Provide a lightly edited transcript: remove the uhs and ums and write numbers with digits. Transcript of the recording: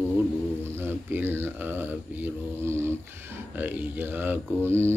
في الآخرة. أإذا كنا.